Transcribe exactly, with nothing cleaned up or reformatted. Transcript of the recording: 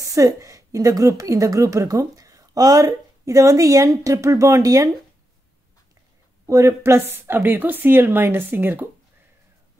இந்த குரூப் இந்த குரூப் இருக்கும். ஆர் இதை வந்து என் ட்ரிபிள் பாண்ட் என் ஒரு ப்ளஸ் அப்படி இருக்கும், சிஎல் மைனஸ் இங்கே இருக்கும்.